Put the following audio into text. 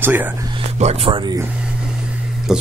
So yeah, Black Friday. That's